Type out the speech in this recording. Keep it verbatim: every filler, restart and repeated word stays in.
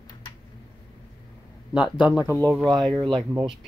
Not done like a lowrider like most